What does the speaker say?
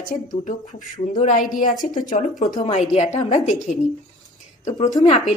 আছে, দুটো খুব সুন্দর আইডিয়া আছে। তো চলো প্রথম আইডিয়াটা আমরা দেখে নিই। তো প্রথমে আপেল।